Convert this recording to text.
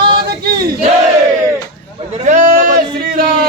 की जय. जय श्रीराम.